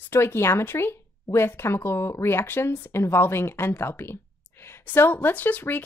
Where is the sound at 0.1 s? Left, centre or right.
Left.